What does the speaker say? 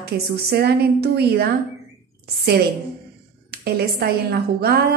Que sucedan en tu vida se den. Él está ahí en la jugada.